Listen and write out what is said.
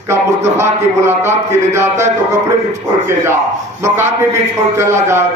का मुस्तफ़ा की मुलाकात के लिए जाता है तो कपड़े भी छोड़ के जा, मकान में भी छोड़ चला जाए।